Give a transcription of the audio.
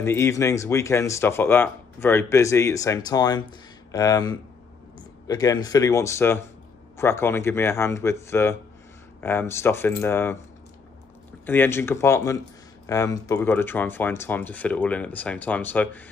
In the evenings, weekends, stuff like that. Very busy at the same time. Again, Philly wants to crack on and give me a hand with the stuff in the engine compartment, but we've got to try and find time to fit it all in at the same time. So